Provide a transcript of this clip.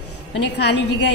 અને ખાલી જગ્યા.